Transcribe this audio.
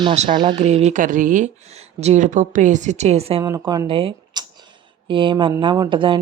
Masala gravy curry జీడిపప్పు వేసి చేసామనుకోండి, ఏమన్నా ఉంటుందండి.